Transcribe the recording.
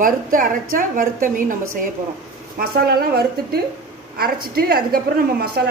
வறுத்து அரைச்சா வறுத்த மீன் நம்ம செய்ய போகிறோம். மசாலாலாம் வறுத்துட்டு அரைச்சிட்டு அதுக்கப்புறம் நம்ம மசாலா.